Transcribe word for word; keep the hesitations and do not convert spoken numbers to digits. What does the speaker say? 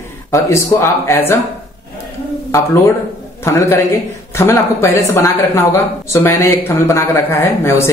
और इसको आप as a upload thumbnail करेंगे। थंबनेल आपको पहले से बना कर रखना होगा। सो मैंने एक थंबनेल बना कर रखा है, मैं उसे।